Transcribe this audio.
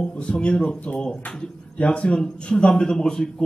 성인으로서 대학생은 술, 담배도 먹을 수 있고.